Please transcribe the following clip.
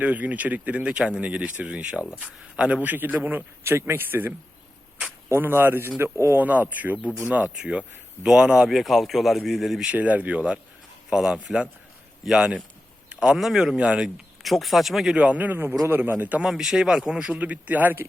Özgün içeriklerinde kendini geliştirir inşallah. Hani bu şekilde bunu çekmek istedim. Onun haricinde o ona atıyor, bu buna atıyor. Doğan abiye kalkıyorlar, birileri bir şeyler diyorlar falan filan. Yani anlamıyorum yani. Çok saçma geliyor, anlıyorsunuz mu buralarım hani? Tamam, bir şey var, konuşuldu, bitti.